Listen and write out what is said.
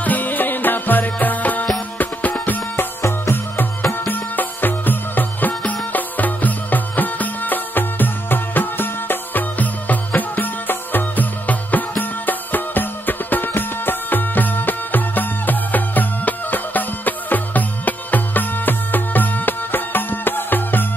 किन फर्क।